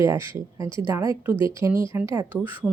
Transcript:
আসে। আমি বলছি দাঁড়া একটু দেখে নিই এখানটা এত সুন্দর।